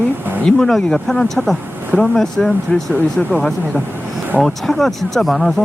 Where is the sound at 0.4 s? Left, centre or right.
Centre.